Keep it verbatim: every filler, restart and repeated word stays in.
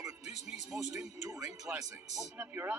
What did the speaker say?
One of Disney's most enduring classics. Open up your eyes.